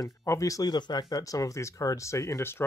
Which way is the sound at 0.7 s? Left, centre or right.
Left.